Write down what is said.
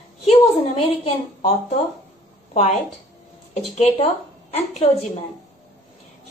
He was an American author, poet, educator and clergyman.